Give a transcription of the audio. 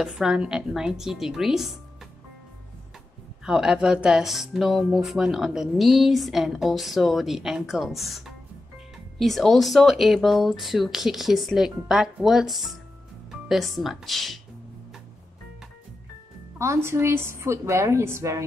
The front at 90 degrees. However, there's no movement on the knees and also the ankles. He's also able to kick his leg backwards this much. Onto his footwear, he's wearing